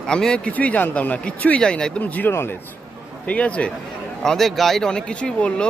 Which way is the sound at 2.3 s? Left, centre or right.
Left.